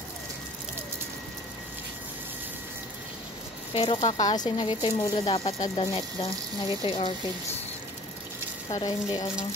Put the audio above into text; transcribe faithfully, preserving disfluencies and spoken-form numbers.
Pero kakaasin na ito'y mula dapat at net da. Na ito'y orchids. Para hindi ano.